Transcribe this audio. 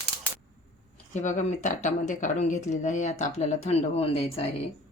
हे बघा, मी ताटामध्ये काढून घेतलेलं आहे. आता आपल्याला थंड होऊन द्यायचं आहे.